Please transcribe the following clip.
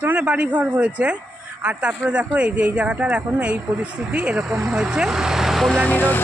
মানে বাড়িঘর হয়েছে। আর তারপরে দেখো এই যে এই জায়গাটার এখন এই পরিস্থিতি এরকম হয়েছে। কল্যাণী রোড।